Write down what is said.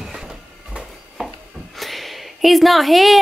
He's not here.